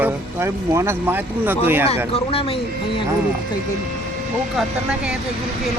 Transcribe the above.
તો માણસ મારતું નતું અહીંયા આગળ. કરુણામય અહીંયા ગયેલું થઈ ગયેલું, બહુ ખતરનાક અહીંયા થઈ ગયેલું કે.